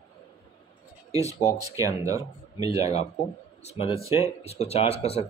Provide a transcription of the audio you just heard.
इस बॉक्स के अंदर मिल जाएगा आपको। इस मदद से इसको चार्ज कर सकते।